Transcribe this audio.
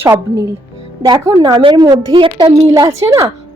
স্বপ্নীল। দেখো নামের মধ্যেই একটা মিল আছে না?